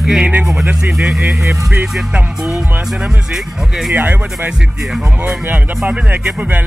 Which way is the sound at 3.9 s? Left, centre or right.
Right.